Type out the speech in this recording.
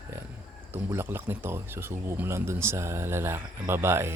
Yan. Itong bulaklak nito, susubo mo lang dun sa lalaki, babae.